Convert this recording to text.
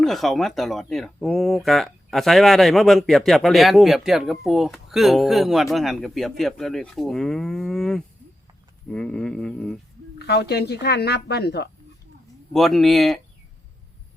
ก็เข้ามาตลอดนี่หรอ โอ้กะอาศัยว่าได้มาเบิ่งเปรียบเทียบกับเลข แม่น ภูมิ เปรียบเทียบกับปูคือ โอ้ คืองวดว่าหันก็เปรียบเทียบกับเลขปู อืม เขาเจินขี้ข้านนับบั้นเถอะ บนนี่